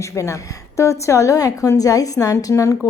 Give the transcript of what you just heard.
না। তো চলো এখন যাই স্নান টান।